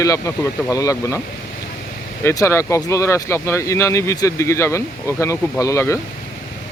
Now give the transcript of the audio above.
গেলে আপনার খুব একটা ভালো লাগবে না। এছাড়া কক্সবাজারে আসলে আপনারা ইনানি বিচের দিকে যাবেন, ওখানেও খুব ভালো লাগে।